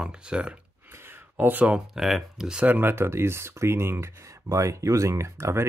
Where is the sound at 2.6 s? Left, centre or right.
Right.